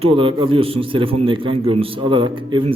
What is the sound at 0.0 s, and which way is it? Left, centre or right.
A man's voice, right.